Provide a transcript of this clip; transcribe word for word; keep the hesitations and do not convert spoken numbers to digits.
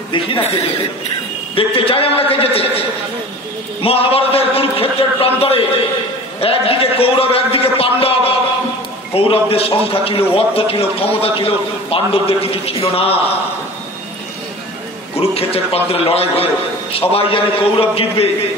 দেখি না কে জেতে, দেখতে চাই আমরা কে জেতে। মহাভারতের কুরুক্ষেত্রের প্রান্তরে একদিকে কৌরব, একদিকে পাণ্ডব। কৌরবদের সংখ্যা ছিল, অর্থ ছিল, ক্ষমতা ছিল, পাণ্ডবদের কিছু ছিল না। কুরুক্ষেত্রের প্রান্তরে লড়াই হলো, সবাই জানে কৌরব জিতবে।